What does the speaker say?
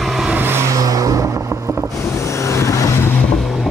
(no speech)